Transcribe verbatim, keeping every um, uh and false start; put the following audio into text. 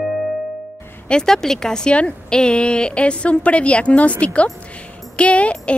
Esta aplicación eh, es un prediagnóstico que